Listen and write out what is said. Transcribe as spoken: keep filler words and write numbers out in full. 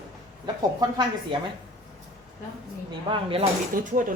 แล้วผมค่อนข้างจะเสียไหม ก็ มีบ้างเดี๋ยวเรามีตัวช่วยตัว